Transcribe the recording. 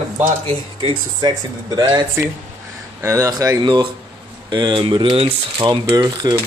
Bakkie, kijk zo sexy het eruit ziet. En dan ga ik nog runs, hamburger.